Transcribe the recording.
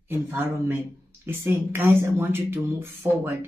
environment. He's saying, guys, I want you to move forward.